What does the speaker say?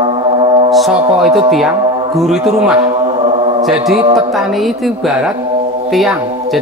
Soko itu tiang, guru itu rumah. Jadi petani itu ibarat tiang.